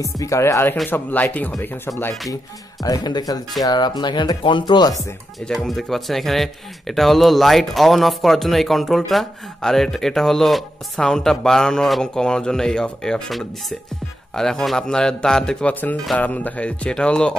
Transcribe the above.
স্পিকারে। আর এখানে সব লাইটিং হবে, এখানে সব লাইটিং। আর এখানে দেখা যাচ্ছে, আর আপনার এখানে একটা কন্ট্রোল আছে, এই জায়গার মধ্যে দেখতে পাচ্ছেন। এখানে এটা হলো light on of করার জন্য এই কন্ট্রোলটা, আর এটা হলো সাউন্ডটা বাড়ানোর এবং কমানোর জন্য এই অপশনটা দিচ্ছে। আর এখন আপনারা তার দেখতে পাচ্ছেন, তার আপনার দেখা যাচ্ছে, এটা হলো।